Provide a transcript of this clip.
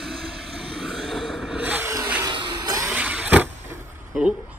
Oh.